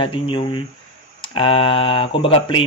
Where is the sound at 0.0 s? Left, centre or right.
Centre.